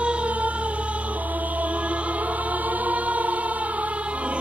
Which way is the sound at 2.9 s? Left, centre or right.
Right.